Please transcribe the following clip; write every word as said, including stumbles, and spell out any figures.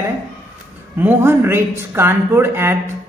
Mohan reach Kanpur at.